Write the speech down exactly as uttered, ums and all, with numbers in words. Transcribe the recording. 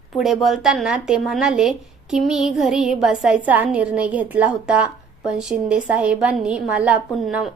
पुढे बोलताना ते म्हणाले की मी घरी बसायचा निर्णय घेतला होता, पण शिंदे साहेबांनी मला पुन्हा.